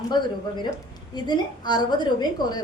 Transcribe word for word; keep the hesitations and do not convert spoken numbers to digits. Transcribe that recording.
അമ്പത് രൂപ വരും. ഇതിന് അറുപത് രൂപയും കൊറിയർ.